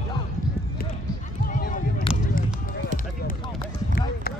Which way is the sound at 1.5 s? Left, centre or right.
Left.